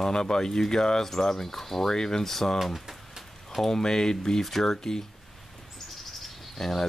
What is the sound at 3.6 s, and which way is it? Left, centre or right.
Speech, centre.